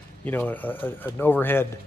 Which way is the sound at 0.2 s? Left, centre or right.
Centre.